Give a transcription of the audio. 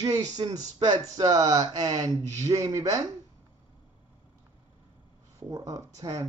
Jason Spezza and Jamie Benn. 4 of 10.